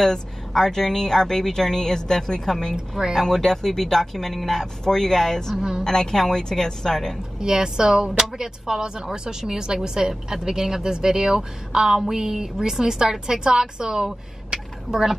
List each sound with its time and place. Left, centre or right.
0.0 s speech: centre
5.6 s speech: right
5.9 s a woman's voice: centre
7.3 s speech: right